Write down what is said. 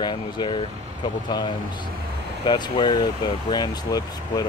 Brand was there a couple times. That's where the Brand's lip split.